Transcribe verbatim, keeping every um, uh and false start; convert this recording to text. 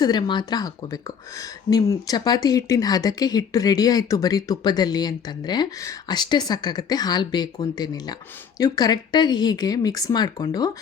ಮಾತ್ರ ಹಾಕ್ಕೋಬೇಕು. ನಿಮ್ಮ ಚಪಾತಿ ಹಿಟ್ಟಿನ ಹದಕ್ಕೆ ಹಿಟ್ಟು ರೆಡಿ ಆಯಿತು ಬರೀ ತುಪ್ಪದಲ್ಲಿ ಅಂತಂದರೆ ಅಷ್ಟೇ ಸಾಕಾಗುತ್ತೆ, ಹಾಲು ಬೇಕು ಅಂತೇನಿಲ್ಲ. ನೀವು ಕರೆಕ್ಟಾಗಿ ಹೀಗೆ ಮಿಕ್ಸ್ ಮಾಡಿಕೊಂಡು.